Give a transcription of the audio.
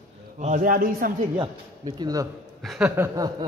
They are doing something, yeah. Making love.